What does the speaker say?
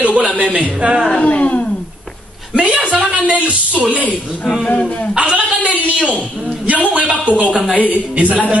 Lokola meme. Mais ye azalaka nde soleil, azalaka nde lion. Yango moye bakoka kokanga ye ezalaki.